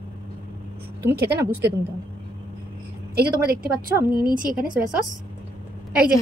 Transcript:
তুমি খেতে না বুঝতে তুমি তাহলে। এই যে তোমরা দেখতে পাচ্ছ আমি নিয়ে নিয়েছি এখানে সয়া সস। এই যে।